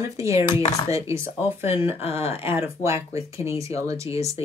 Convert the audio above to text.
One of the areas that is often out of whack with kinesiology is the